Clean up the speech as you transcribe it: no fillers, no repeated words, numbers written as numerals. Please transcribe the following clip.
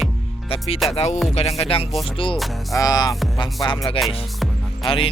Tapi tak tahu, kadang-kadang bos tu, paham-paham lah guys. Hari.